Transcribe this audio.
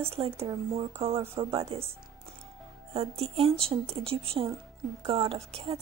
Just like their more colorful bodies. The ancient Egyptian god of cats.